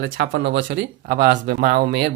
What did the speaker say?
56 বছরই আবার আসবে মা ও মেয়ের।